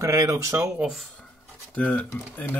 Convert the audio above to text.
Gereden ook zo of in de